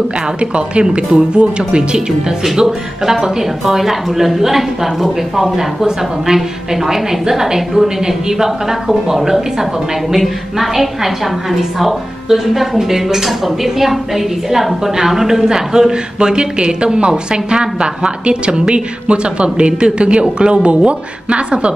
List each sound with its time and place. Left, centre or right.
0.4 s a woman's voice: right